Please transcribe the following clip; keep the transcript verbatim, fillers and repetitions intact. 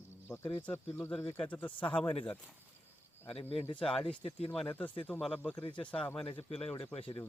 बकरीचं पिल्लू जर विकायचं तर सहा महिने जाते आणि मेंढीचं अडीच ते तीन महिन्यातच ते तुम्हाला बकरीचे सहा महिन्याचे पिलं एवढे पैसे देऊन.